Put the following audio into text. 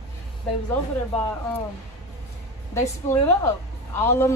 They was over there by, they split up. All of them.